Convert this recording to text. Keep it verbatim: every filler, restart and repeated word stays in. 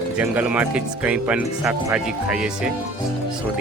જંગલમાંથી જ કંઈ પણ શાકભાજી ખાઈએ છીએ શોધી.